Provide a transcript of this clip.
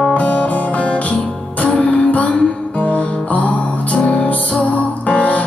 깊은 밤 어둠 속.